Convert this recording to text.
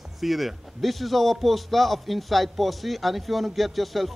See you there. This is our poster of Inside Poissy, and if you want to get yourself